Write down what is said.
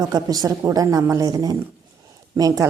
ఒక పిసరు కూడా నమ్మలేదు నేను. మేం.